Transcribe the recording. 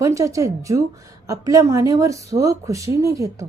प्रपंचाचे जू आपल्या मानेवर स्वखुशीने घेतो.